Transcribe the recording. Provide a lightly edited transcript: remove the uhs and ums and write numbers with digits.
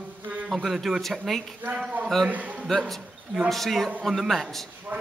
I'm going to do a technique that you'll see it on the mat.